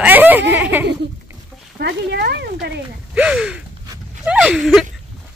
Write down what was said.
ભાગી જવાય એમ કરેલા.